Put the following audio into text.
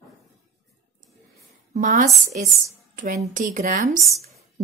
Mass is 20 grams.